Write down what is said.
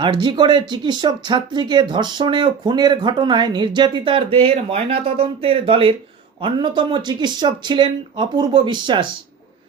আরজিকরে চিকিৎসক ছাত্রীকে ধর্ষণে ও খুনের ঘটনায় নির্যাতিতার দেহের ময়নাতদন্তের দলের অন্যতম চিকিৎসক ছিলেন অপূর্ব বিশ্বাস।